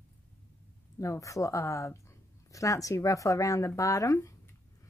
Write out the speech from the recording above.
Little flouncy ruffle around the bottom.